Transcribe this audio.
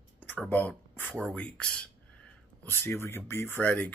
for about 4 weeks. We'll see if we can beat Friday.